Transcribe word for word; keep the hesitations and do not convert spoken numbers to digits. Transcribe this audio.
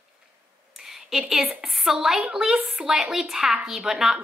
It is slightly, slightly tacky, but not